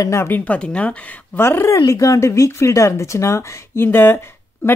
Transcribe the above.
என்ன அப்படின்னு பார்த்தீங்கன்னா, வர்ற லிகாண்டு வீக் ஃபீல்டாக இருந்துச்சுன்னா இந்த